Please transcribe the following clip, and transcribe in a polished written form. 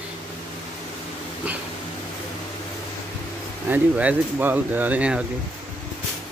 हाँ जी, वैसे इकबाल जा रहे हैं आगे।